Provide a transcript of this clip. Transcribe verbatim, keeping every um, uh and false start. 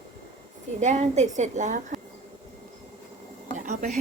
สีแดงติดเสร็จแล้วค่ะ เดี๋ยวเอาไปให้